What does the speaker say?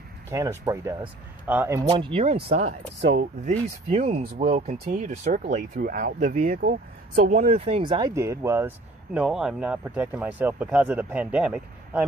CanoSpray does. And once you're inside, so these fumes will continue to circulate throughout the vehicle. So one of the things I did was, no, I'm not protecting myself because of the pandemic.